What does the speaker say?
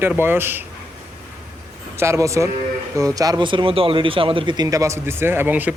এটার বয়স 4 বছর। তো 4 বছরের মধ্যে অলরেডি সে আমাদেরকে 3টা বাছুর দিচ্ছে এবং সে।